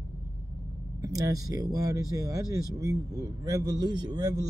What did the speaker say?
That shit wild as hell. I just revolution.